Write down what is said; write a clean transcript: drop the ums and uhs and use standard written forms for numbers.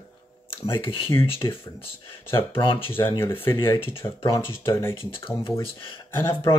make a huge difference. To have branches annually affiliated, to have branches donating to convoys, and have branches